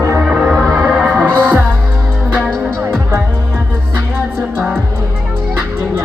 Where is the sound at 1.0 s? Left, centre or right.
Right.